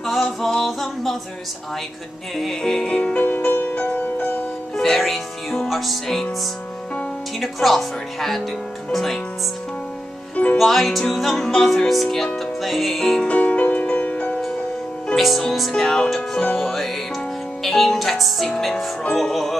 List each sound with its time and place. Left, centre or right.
0.0 s music: centre
2.3 s music: centre
3.5 s music: left
4.7 s speech: centre
7.3 s speech: centre
10.3 s music: left
10.6 s speech: centre
13.2 s music: left
15.1 s music: centre
15.7 s music: centre
16.2 s speech: left
16.5 s speech: centre